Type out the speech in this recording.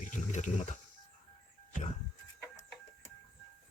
이게 김금이다, 김금 맞다. 자.